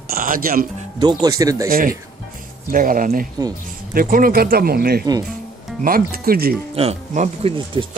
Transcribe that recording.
ああ、じゃあ同行してるんだ、一緒に。だからね、でこの方もね、満福寺、満福寺って。